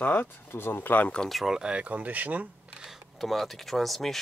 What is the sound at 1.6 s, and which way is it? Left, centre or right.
Speech, right.